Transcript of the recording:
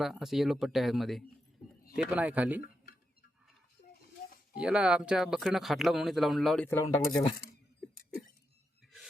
असे येलो पट्टे आहेत मध्ये, ते पण आहे खाली. याला आमच्या बकरीनं खाटला म्हणून इथं लावून टाकलं त्याला.